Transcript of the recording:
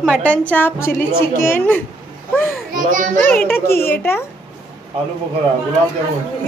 Mutton চাপ, chilli chicken. এটা কি? এটা আলু বোখরা, গোলাপ জামুন।